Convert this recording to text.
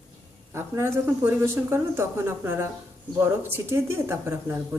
আপনারা যখন পরিবেশন করবেন তখন আপনারা বরফ ছিটিয়ে দিয়ে তারপর আপনারা।